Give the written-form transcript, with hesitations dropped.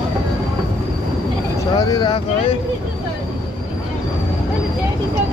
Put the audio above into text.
सरिरहेको है।